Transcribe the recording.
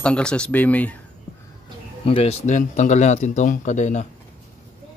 Tanggal sa SBMA. Guys, then tanggalin natin tong kadena.